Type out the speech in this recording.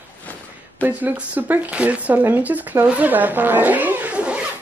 which looks super cute. So let me just close it up already.